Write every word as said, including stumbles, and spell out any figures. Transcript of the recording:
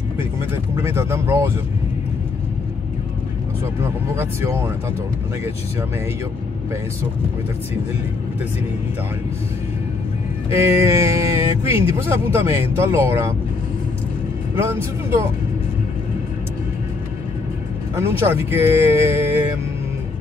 Quindi complimenti a D'Ambrosio, la sua prima convocazione, tanto non è che ci sia meglio, penso, come terzini, del, come terzini in Italia. E quindi, prossimo appuntamento, allora, innanzitutto annunciarvi che